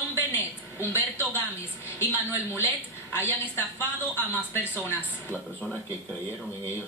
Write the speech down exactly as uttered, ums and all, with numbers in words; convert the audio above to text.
Benet, Humberto Gámez y Manuel Mulet hayan estafado a más personas. Las personas que creyeron en ellos.